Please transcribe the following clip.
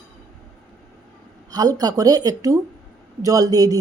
হালকা করে একটু জল দিয়ে দিই।